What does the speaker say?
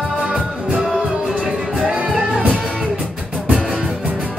Don't check it, baby.